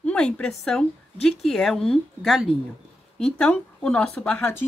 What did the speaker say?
Uma impressão de que é um galinho. Então, o nosso barradinho.